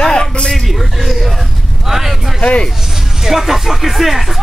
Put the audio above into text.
I don't believe you. Hey. What the fuck is that?